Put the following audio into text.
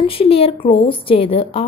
Financial year close ചെയ്ത്.